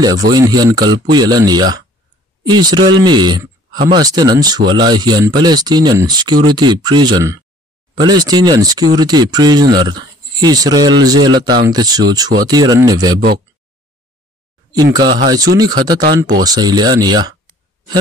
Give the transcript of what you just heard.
Leh vawiin hian kalpui ala ni a. Israel mi Hamas ten an chhuah lai hian Palestinian security prisoner Israel jail atang te chu chhuah tir an ni ve bawk. Inkahhai chu ni khat atan pawhsei leh a ni a.